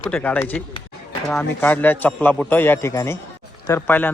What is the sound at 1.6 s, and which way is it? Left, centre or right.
A man's voice, centre.